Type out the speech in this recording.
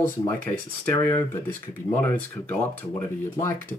In my case, it's stereo, but this could be mono. This could go up to whatever you'd like,